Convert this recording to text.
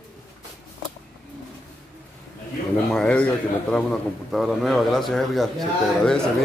Tenemos a Edgar que me trajo una computadora nueva. Gracias, Edgar, se te agradece.